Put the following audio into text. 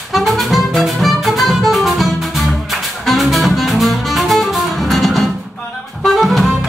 (no speech)